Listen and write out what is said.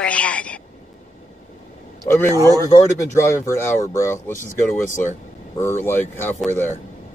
Ahead. I mean, we've already been driving for an hour, bro. Let's just go to Whistler. We're like halfway there.